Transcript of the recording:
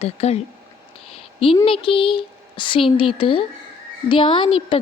இன்னைக்கு சிந்தித்து தியானிப்ப.